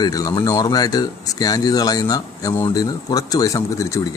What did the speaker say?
നമ്മൾ നോർമലായിട്ട് സ്കാൻ ചെയ്ത് കളയുന്ന എമൗണ്ടിൽ നിന്ന് കുറച്ച് പൈസ നമുക്ക് തിരിച്ചു പിടിക്കാം.